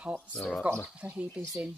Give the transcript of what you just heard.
Pots that have got a couple of hebes in.